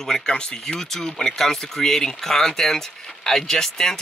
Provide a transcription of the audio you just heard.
When it comes to YouTube, when it comes to creating content, I just tend to